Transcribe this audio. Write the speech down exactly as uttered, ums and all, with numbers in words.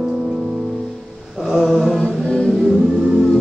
Hallelujah.